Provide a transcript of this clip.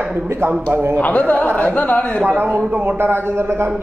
அப்படி இப்படி காமிப்பாங்க. அதான் நானே படம் முழுக்க மொட்டை ராஜேந்திரனை காமிக்க.